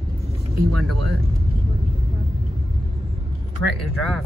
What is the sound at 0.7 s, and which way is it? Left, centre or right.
Speech, right.